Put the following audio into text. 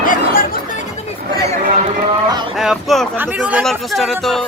হ্যাঁ, অফকোর্স, আমরা তো রোলার কোস্টারে তো।